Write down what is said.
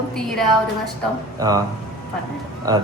തീരാ ഒരു നഷ്ടം.